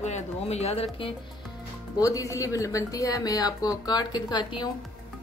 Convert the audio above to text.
दुआओं में याद रखें। बहुत इजीली बनती है। मैं आपको काट के दिखाती हूँ।